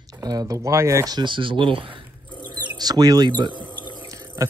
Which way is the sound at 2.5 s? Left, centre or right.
Right.